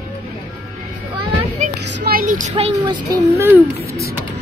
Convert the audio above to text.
Well, I think Smiley Train was being moved.